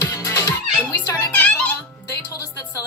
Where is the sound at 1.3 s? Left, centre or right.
Centre.